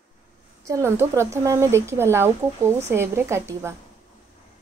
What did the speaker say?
ଚାଲନ୍ତୁ ପ୍ରଥମେ ଆମେ ଦେଖିବା ଲାଉକୁ କେଉଁ ସେପ୍ରେ କାଟିବା।